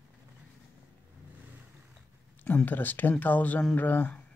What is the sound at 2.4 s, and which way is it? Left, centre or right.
Speech, left.